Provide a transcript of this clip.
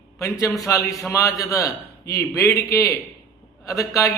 ಪಂಚಮಸಾಲಿ ಸಮಾಜದ ಈ ಬೇಡಿಕೆ ಅದಕ್ಕಾಗಿ.